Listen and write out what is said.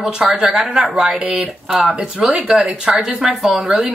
Charger. I got it at Rite Aid. It's really good. It charges my phone really